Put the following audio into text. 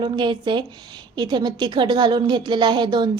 घ्यायचे. इथे मी तिखट घालून घेतलेलं आहे 2.